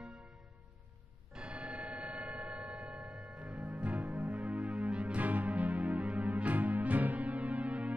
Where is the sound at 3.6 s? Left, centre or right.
Right.